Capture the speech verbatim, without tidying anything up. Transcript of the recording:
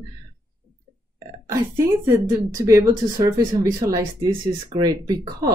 I think that the, to be able to surface and visualize this is great because